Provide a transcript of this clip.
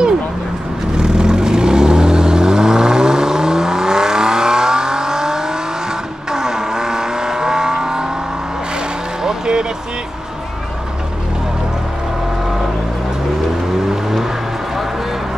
Ok, merci.